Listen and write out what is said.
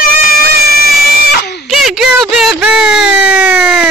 Good girl, Pepper!